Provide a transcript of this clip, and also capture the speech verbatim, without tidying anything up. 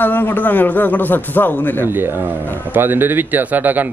അതങ്ങോട്ട് ഞങ്ങൾക്ക് അങ്ങോട്ട് സക്സസ് ആവുന്നില്ല. ഇല്ല. ആ, അപ്പൊ അതിന്റെ ഒരു വ്യത്യാസമായിട്ടാ കണ്ടത്.